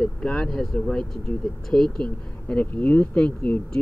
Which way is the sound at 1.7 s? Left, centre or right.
Centre.